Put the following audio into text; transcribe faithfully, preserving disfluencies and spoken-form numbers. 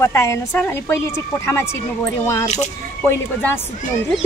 बताएअनुसार। अनि पहिले चाहिँ कोठामा छिर्नुभयो अरे उहाँहरूको, पहिलेको जहाँ सुत्नुहुन्थ्यो।